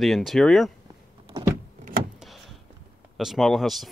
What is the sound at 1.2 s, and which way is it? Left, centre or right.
Power windows, centre.